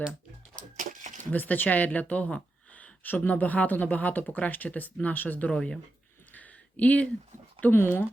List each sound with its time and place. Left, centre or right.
1.2 s speech: left
6.3 s a sound: left
7.7 s speech: left